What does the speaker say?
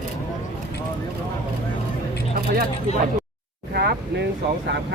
ครับขออนุญาตชูไม้ชู ครับ1 2 3